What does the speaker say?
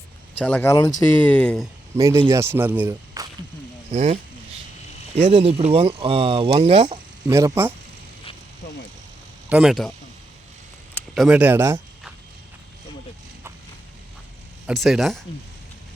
చాలా కాలం నుంచి మెయింటైన్ చేస్తున్నారు మీరు. ఏ? ఏదేంది ఇప్పుడు వంగ, మిరప, టొమాటో. టొమాటో ఏడా? అటు సైడా?